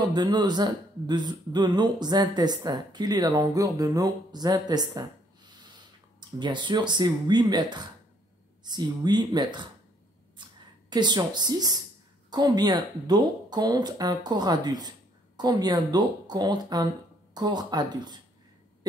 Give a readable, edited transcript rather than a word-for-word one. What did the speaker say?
De nos intestins? Quelle est la longueur de nos intestins? Bien sûr, c'est 8 mètres. C'est 8 mètres. Question 6. Combien d'os compte un corps adulte? Combien d'os compte un corps adulte?